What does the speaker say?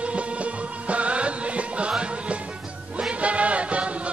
خليت عقلي.